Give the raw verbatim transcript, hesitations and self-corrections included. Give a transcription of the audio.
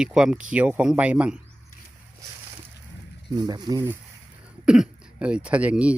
มีความเขียวของใบมั่ง นี่แบบนี้นี่ เออถ้าอย่างนี้